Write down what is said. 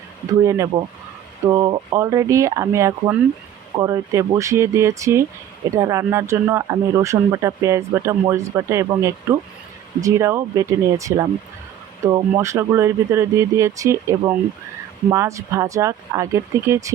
ধুয়ে নেব। তো অলরেডি আমি এখন কড়াইতে বসিয়ে দিয়েছি। এটা রান্নার জন্য আমি রসুন বাটা, পেঁয়াজ বাটা, মরিচ বাটা এবং একটু জিরাও বেটে নিয়েছিলাম। তো মশলাগুলো এর ভিতরে দিয়ে দিয়েছি এবং মাছ ভাজা আগের থেকেই।